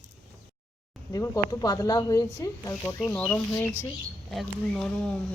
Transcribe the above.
দেখুন কত পাতলা হয়েছে আর কত নরম হয়েছে, একদম নরম।